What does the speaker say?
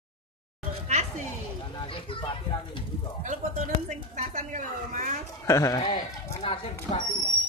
Kasih. Kalau fotonan sing tasan kalau Mas. Nasir bupati.